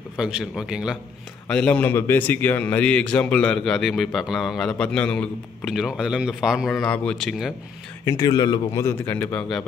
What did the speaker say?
Function, ஓகேங்களா? அது இல்லாமல் நம்ம பேசிக்காக நிறைய எக்ஸாம்பிள்லாம் இருக்குது, அதையும் போய் பார்க்கலாம் வாங்க. அதை பார்த்தீங்கன்னா வந்து உங்களுக்கு புரிஞ்சிடும். அது இல்லாமல் இந்த ஃபார்முலா ஞாபகம் வச்சுங்க. இன்டர்வியூவில் போகும்போது வந்து கண்டிப்பாக.